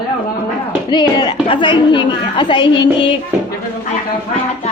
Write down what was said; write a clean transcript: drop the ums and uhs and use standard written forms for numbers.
นี่เอาใส่หิงเอาใส่หิงอีก เก็บไปบูชาพระ